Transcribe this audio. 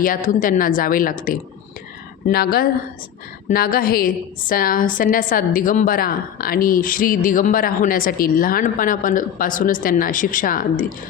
यातून त्यांना जावे लागते. नागा हे संन्यासात दिगंबरा आणि श्री दिगंबरा होण्यासाठी लहानपणापासूनच त्यांना शिक्षा.